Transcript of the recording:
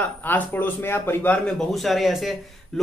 आस पड़ोस में या परिवार में बहुत सारे ऐसे।